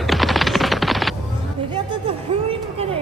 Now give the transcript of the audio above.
Jadi atuh tungguin.